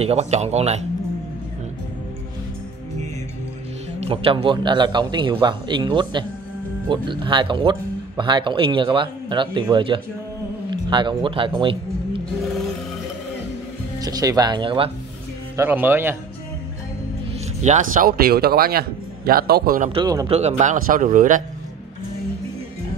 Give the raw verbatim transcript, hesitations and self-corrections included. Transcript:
Thì các bác chọn con này một trăm vôn, đây là cổng tín hiệu vào in út này, út hai cổng út và hai cổng in nha các bác, rất tuyệt vời chưa? Hai cổng út, hai cổng in, sexy vàng nha các bác, rất là mới nha. Giá sáu triệu cho các bác nha, giá tốt hơn năm trước luôn, năm trước em bán là sáu triệu rưỡi đấy.